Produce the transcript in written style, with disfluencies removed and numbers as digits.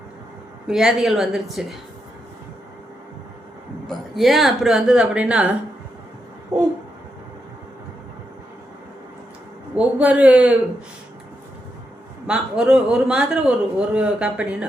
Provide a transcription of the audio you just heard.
வியாதிகள் வந்துருச்சு. ஏன் அப்படி வந்தது அப்படின்னா, ஒவ்வொரு ஒரு மாத்திரை ஒரு ஒரு கம்பெனின்னு.